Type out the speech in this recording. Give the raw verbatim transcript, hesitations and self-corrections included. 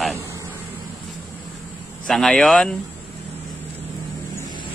Sa ngayon,